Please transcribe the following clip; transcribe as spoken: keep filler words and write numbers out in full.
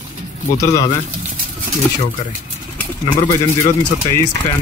कबूतर ज़्यादा हैं, ये शो करें। नंबर भाईजान जीरो तीन सौ तेईस।